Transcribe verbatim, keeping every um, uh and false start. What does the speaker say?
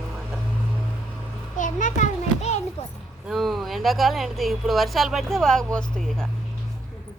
అన్నమాట. ఎండాకాలం అయితే ఎండిపోతాయి. ఎండాకాలం ఎండుతాయి. ఇప్పుడు వర్షాలు పడితే బాగా పోస్తాయి ఇక.